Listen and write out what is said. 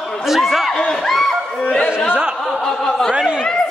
She's up. She's up. Franny.